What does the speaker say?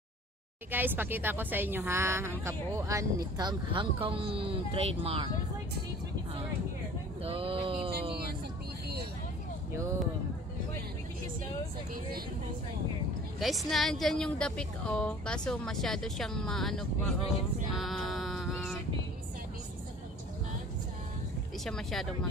Okay guys, pakita ko sa inyo ha, ang kabuuan nitong Hong Kong Trademark. Doon. Yun. Guys, nandyan yung dapik oh. Kaso masyado siyang maano pa oh. Hindi siya masyadong.